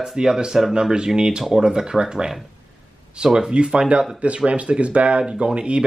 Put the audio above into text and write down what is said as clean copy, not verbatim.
That's the other set of numbers you need to order the correct RAM. So if you find out that this RAM stick is bad, you go into eBay.